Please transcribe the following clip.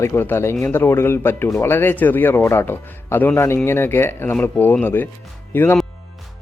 കൊടുത്താലേ ഇങ്ങനത്തെ റോഡുകളിൽ പറ്റുള്ളൂ. വളരെ ചെറിയ റോഡാട്ടോ, അതുകൊണ്ടാണ് ഇങ്ങനെയൊക്കെ നമ്മൾ പോകുന്നത്. ഇത്.